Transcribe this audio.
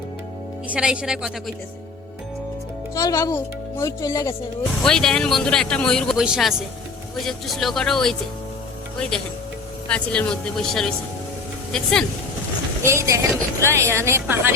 ইশারা ইশারায় কথা কইতেছে। চল বাবু, ময়ূর চলে গেছে। ওই দেখেন বন্ধুরা, একটা ময়ূর বৈশা আছে। ওই যে একটু স্লো করো, ওই যে, ওই দেখেন পাঁচিলের মধ্যে বৈশা রয়েছে, দেখছেন? এই দেখেন বন্ধুরা, এখানে পাহাড়ি।